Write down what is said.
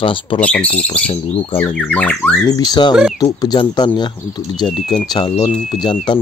Transfer 80% dulu kalau minat. Nah, ini bisa untuk pejantan ya, untuk dijadikan calon pejantan.